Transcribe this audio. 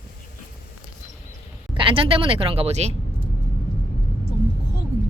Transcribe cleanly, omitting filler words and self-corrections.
그 안전 때문에 그런가 보지. 너무 커 근데.